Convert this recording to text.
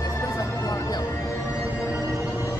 As good as I want to do.